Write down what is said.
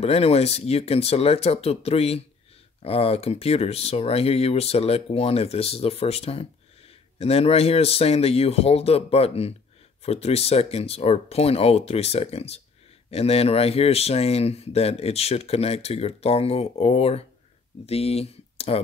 But anyways, you can select up to 3 computers. So right here you will select one if this is the first time. And then right here is saying that you hold the button for 3 seconds or 0.03 seconds. And then right here is saying that it should connect to your dongle or the